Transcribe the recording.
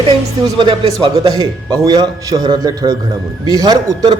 Times news मध्ये आपले स्वागत आहे. पाहूया शहरातल्या ठळक घडामोडी. बिहार, उत्तर.